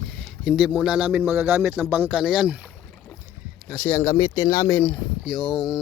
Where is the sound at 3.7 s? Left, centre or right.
Centre.